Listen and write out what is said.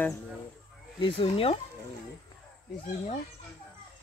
Les oignons. Les oignons.